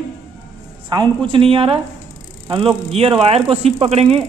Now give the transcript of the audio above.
Sound कुछ नहीं आ रहा। हम लोग गियर वायर को सिर्फ पकड़ेंगे।